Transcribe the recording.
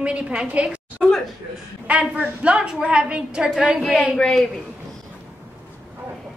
Mini pancakes. Delicious. And for lunch, we're having turkey and gravy.